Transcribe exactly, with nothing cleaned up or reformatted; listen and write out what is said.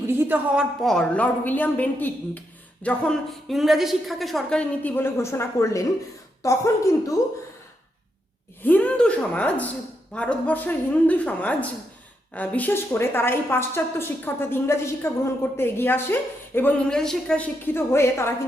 গৃহীত হওয়ার পর লর্ড উইলিয়াম বেন্টিঙ্ক যখন ইংরাজি শিক্ষাকে সরকারি নীতি বলে ঘোষণা করলেন, তখন কিন্তু হিন্দু সমাজ, ভারতবর্ষের হিন্দু সমাজ বিশেষ করে তারা এই পাশ্চাত্য শিক্ষা অর্থাৎ ইংরাজি শিক্ষা গ্রহণ করতে এগিয়ে আসে এবং ইংরাজি শিক্ষায় শিক্ষিত হয়ে তারা কিন্তু।